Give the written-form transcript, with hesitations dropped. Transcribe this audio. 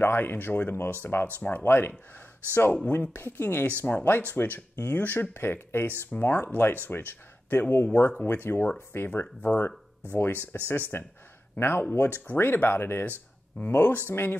I enjoy the most about smart lighting. So when picking a smart light switch, you should pick a smart light switch that will work with your favorite voice assistant. Now, what's great about it is most manufacturers